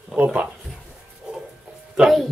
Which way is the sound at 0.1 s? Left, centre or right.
Right.